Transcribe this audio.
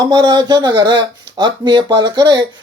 ಚಾಮರಾಜನಗರ. ಆತ್ಮೀಯ ಪಾಲಕರೇ.